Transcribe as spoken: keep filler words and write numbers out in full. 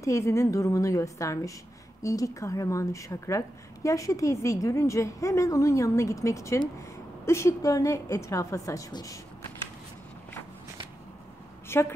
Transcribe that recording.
Teyzenin durumunu göstermiş. İyilik kahramanı Şakrak, yaşlı teyzeyi görünce hemen onun yanına gitmek için ışıklarını etrafa saçmış. Şakrak.